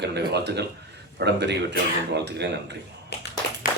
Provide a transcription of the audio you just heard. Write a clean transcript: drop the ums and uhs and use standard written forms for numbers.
என்னுடைய வாழ்த்துக்கள். படம் பெரிய வெற்றி என்று வாழ்த்துக்கிறேன். நன்றி.